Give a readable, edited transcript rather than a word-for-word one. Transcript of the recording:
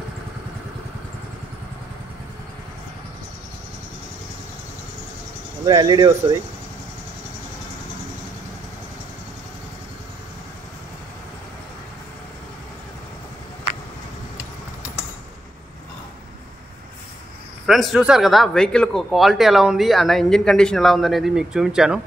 ముందర ఎల్ఈడి వస్తుంది. ఫ్రెండ్స్ చూసారు కదా వెహికల్ క్వాలిటీ ఎలా ఉంది and engine condition ఎలా ఉంది అనేది మీకు చూపించాను.